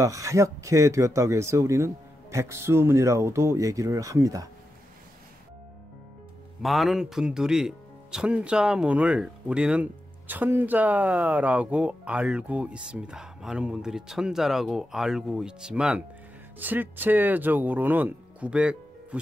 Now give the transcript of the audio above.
하얗게 되었다고 해서 우리는 백수문이라고도 얘기를 합니다. 많은 분들이 천자문을 우리는 천자라고 알고 있습니다. 많은 분들이 천자라고 알고 있지만 실체적으로는